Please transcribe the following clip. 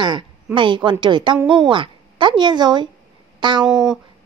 À, mày còn chửi tao ngu à? Tất nhiên rồi. Tao.